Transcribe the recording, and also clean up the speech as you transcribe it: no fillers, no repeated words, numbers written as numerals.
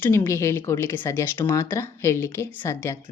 ನಿಮಗೆ ಹೇಳಿಕೊಡ್ಲಿಕ್ಕೆ ಸಾಧ್ಯ ಅಷ್ಟು ಮಾತ್ರ ಹೇಳಲಿಕ್ಕೆ ಸಾಧ್ಯ ಆಗ್ತದೆ.